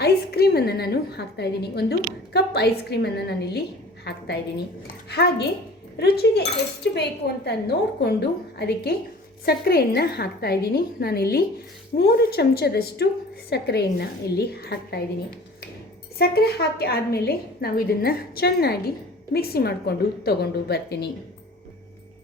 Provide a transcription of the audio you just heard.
Ice ಕ್ರೀಮನ್ನು ನಾನು ಹಾಕ್ತಾಯಿದ್ದೀನಿ. ಒಂದು ಕಪ್ ಐಸ್ ಕ್ರೀಮನ್ನು ನಾನಿಲ್ಲಿ ಹಾಕ್ತಾಯಿದ್ದೀನಿ. ಹಾಗೆ ರುಚಿಗೆ ಎಷ್ಟು ಬೇಕು ಅಂತ ನೋಡಿಕೊಂಡು ಅದಕ್ಕೆ ಸಕ್ಕರೆಯನ್ನು ಹಾಕ್ತಾಯಿದ್ದೀನಿ. ನಾನಿಲ್ಲಿ 3 ಚಮಚದಷ್ಟು ಸಕ್ಕರೆಯನ್ನು ಇಲ್ಲಿ ಹಾಕ್ತಾಯಿದ್ದೀನಿ. ಸಕ್ಕರೆ ಹಾಕಿ ಆದಮೇಲೆ ನಾವು ಇದನ್ನು ಚೆನ್ನಾಗಿ ಮಿಕ್ಸಿ ಮಾಡಿಕೊಂಡು ತೊಗೊಂಡು ಬರ್ತೀನಿ.